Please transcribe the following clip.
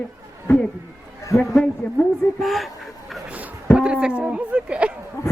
Biegli. Jak wejdzie muzyka, to Patrycja chciała muzykę.